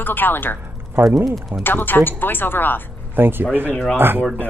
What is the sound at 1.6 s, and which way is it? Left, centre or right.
Speech, left.